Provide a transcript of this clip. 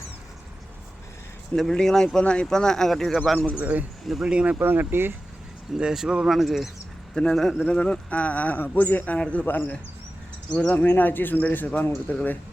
இந்த பில்டிங்லாம் இப்போ தான் கட்டியிருக்கா பாருங்க. இந்த பில்டிங்லாம் இப்போ தான் கட்டி இந்த சிவபெருமானுக்கு தினம் தினம் பூஜை நடக்குது பாருங்கள். இவர் தான் மீனாட்சி சுந்தரேஸ்வரர் பாருங்க பக்தர்களே.